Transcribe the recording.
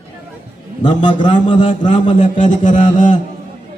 ನಮ್ಮ ಗ್ರಾಮದ ಗ್ರಾಮ ಲೆಕ್ಕಾಧಿಕಾರಿಯಾದ.